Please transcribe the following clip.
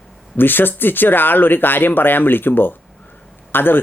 വിശ്വസിച്ച ഒരാൾ ഒരു കാര്യം പറയാൻ വിളിക്കുമ്പോൾ അത്.